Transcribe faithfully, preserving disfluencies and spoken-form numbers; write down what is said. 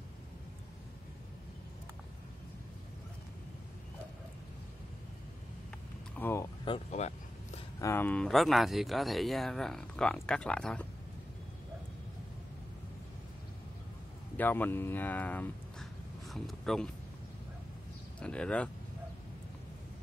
Ồ, rớt các bạn. À, rớt này thì có thể các bạn cắt lại thôi. Do mình à, không tập trung nên để rớt.